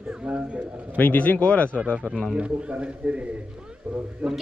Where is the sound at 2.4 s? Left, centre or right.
Right.